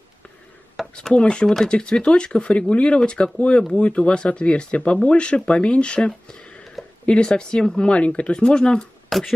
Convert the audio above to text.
С помощью вот этих цветочков регулировать, какое будет у вас отверстие. Побольше, поменьше или совсем маленькое. То есть можно вообще